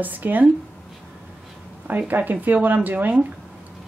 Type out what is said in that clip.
Skin. I can feel what I'm doing.